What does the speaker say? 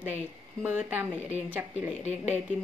ដេកមើលតាមលេខរៀងចាប់ពីលេខរៀងដេទី